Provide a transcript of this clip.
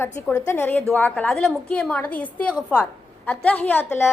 கற்றுக் கொடுத்த நிறைய துஆக்கள். அதில் முக்கியமானது இஸ்திக்ஃபார். அத்தஹியாத்தில்.